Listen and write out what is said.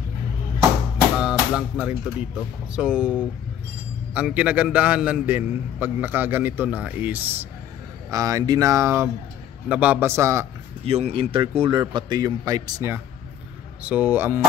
Naka-blank na rin to dito. So, ang kinagandahan lang din pag nakaganito na is hindi na nababasa yung intercooler pati yung pipes niya. So, ang